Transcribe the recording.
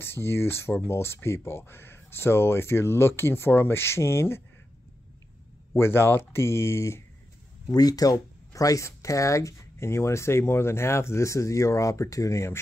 Use for most people. So if you're looking for a machine without the retail price tag and you want to save more than half, this is your opportunity. I'm